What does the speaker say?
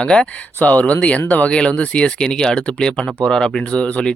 So அவர் வந்து எந்த வகையில் வந்து சிஎஸ்கே அணிக்கு அடுத்து ப்ளே பண்ண போகிறார் அப்படின்னு சொல்லி.